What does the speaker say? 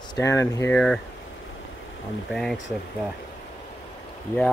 Standing here on the banks of the